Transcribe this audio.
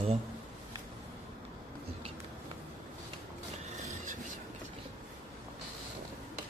이렇게.